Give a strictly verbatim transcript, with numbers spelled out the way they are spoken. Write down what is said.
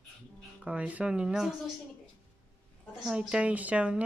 かわいそうにな。想像してみて。はい、退院しちゃうね。